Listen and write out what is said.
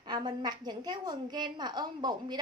Mình mặc những cái quần gen mà ôm bụng gì đó.